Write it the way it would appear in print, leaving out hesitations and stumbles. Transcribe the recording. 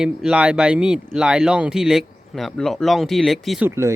ลายใบมีดลายร่องที่เล็กนะครับร่องที่เล็กที่สุดเลย